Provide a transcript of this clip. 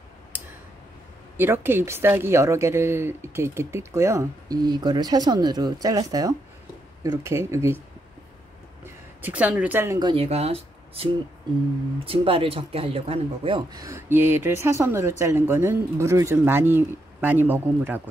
이렇게 잎사귀 여러 개를 이렇게 뜯고요. 이거를 사선으로 잘랐어요. 이렇게 여기 직선으로 자른 건 얘가 증발을 적게 하려고 하는 거고요. 얘를 사선으로 자른 거는 물을 좀 많이 많이 머금으라고.